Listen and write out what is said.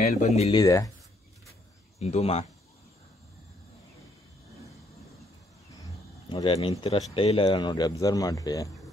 ಮೇಲೆ ಬಂದು ಇಲ್ಲಿದೆ ಧೂಮ ನೋಡ್ರಿ, ನಿಂತಿರೋ ಸ್ಟೈಲ್ ಎಲ್ಲ ನೋಡ್ರಿ, ಅಬ್ಸರ್ವ್ ಮಾಡ್ರಿ.